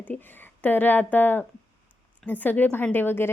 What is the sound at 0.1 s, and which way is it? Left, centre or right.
A woman's voice, left.